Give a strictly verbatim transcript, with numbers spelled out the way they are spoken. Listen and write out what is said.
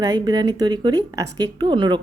প্রায় বিরিয়ানি তৈরি করি, আজকে একটু অন্যরকম।